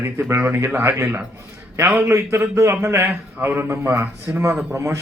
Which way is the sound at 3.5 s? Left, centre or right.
Right.